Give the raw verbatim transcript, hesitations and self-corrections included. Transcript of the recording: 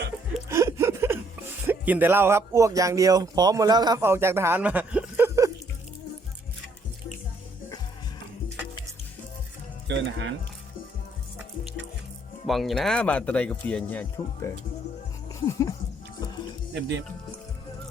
กินแต่เหล้าครับอ้วกอย่างเดียวพร้อมหมดแล้วครับ ออกจากทหารมา เกินอาหาร บังอยู่นะบาตรกับเปียนเนี่ยทุกเลย เรียบ